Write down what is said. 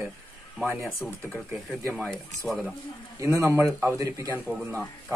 മാന്യ സുഹൃത്തുക്കൾക്ക് ഹൃദ്യമായ സ്വാഗതം. ഇന്ന് നമ്മൾ അവതരിപ്പിക്കാൻ പോകുന്ന